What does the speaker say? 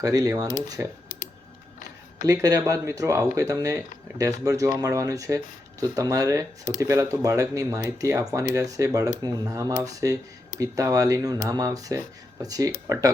કરી લેવાનું છે. ક્લિક કર્યા બાદ મિત્રો, આવું કંઈ તમને ડેશબોર્ડ જોવા મળવાનું છે. તો તમારે સૌથી પહેલાં તો બાળકની માહિતી આપવાની રહેશે. બાળકનું નામ આવશે, પિતા વાલીનું નામ આવશે, પછી અટક.